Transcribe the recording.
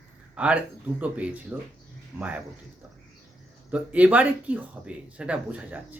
আর দুটো পেয়েছিল মায়াবতীর দল। তো এবারে কি হবে সেটা বোঝা যাচ্ছে।